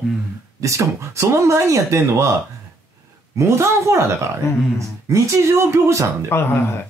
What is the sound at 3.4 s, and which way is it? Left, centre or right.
Speech, right.